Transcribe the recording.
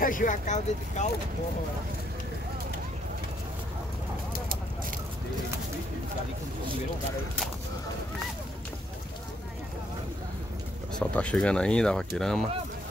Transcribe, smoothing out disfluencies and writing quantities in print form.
O pessoal tá chegando ainda, a Vaqueirama.